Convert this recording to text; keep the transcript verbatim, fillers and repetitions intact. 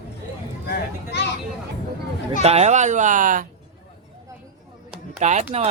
अरे टाळ्या वाजवा, टाळ्यात ना.